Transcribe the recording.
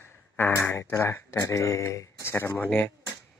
Nah, itulah dari seremoni.